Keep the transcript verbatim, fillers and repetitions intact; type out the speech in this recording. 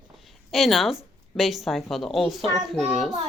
En az beş sayfada olsa okuyoruz.